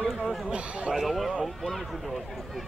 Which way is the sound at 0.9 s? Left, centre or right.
Centre.